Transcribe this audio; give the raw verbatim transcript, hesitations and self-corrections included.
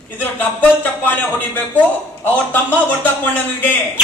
ಇದ್ರ ಡಬ್ಬಲ್ ಚಪ್ಪಾಳೆ ಹೊಡಿಬೇಕು ಅವ್ರ ತಮ್ಮ ವರ್ಧಪ್ಪಣ್ಣನಿಗೆ.